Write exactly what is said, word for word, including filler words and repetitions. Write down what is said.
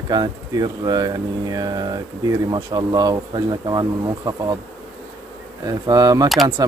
كانت كتير يعني كبيرة ما شاء الله، وخرجنا كمان من منخفض، فما كان.